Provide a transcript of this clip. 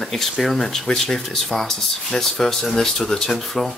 Experiment, which lift is fastest? Let's first send this to the 10th floor.